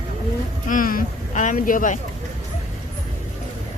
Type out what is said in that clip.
อันนั้นมันเยอะไป